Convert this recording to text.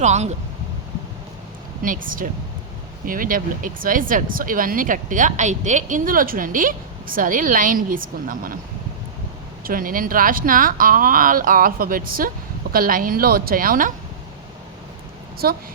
Wrong. Next ఇవి W X Y Z. So ఇవన్నీ కరెక్ట్గా అయితే ఇందులో చూడండి, ఒకసారి లైన్ గీసుకుందాం మనం. చూడండి, నేను రాసిన ఆల్ ఆల్ఫాబెట్స్ ఒక లైన్లో వచ్చాయి, అవునా? సో.